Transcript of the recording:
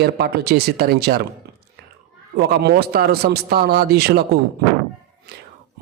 ఏర్పాట్లు చేసి తరించారు. ఒక మోస్తారు సంస్థానాధీశులకు.